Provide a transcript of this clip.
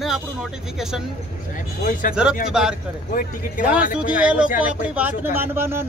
આપણું નોટિફિકેશન ઝડપથી બહાર કરે. જ્યાં સુધી એ લોકો આપણી વાતને માનવાના.